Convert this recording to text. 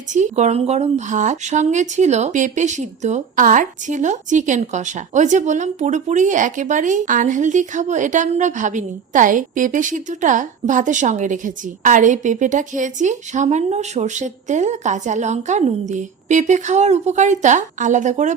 গরম গরম ভাত, সঙ্গে ছিল পেঁপে সিদ্ধ আর ছিল চিকেন কষা। ওই যে বললাম পুরোপুরি একেবারেই আনহেলদি খাবো এটা আমরা ভাবিনি, তাই পেঁপে সিদ্ধটা ভাতের সঙ্গে রেখেছি। আর এই পেঁপেটা খেয়েছি সামান্য সর্ষের তেল, কাঁচা লঙ্কা, নুন দিয়ে। পেঁপে খাওয়ার উপকারিতা আলাদা করে।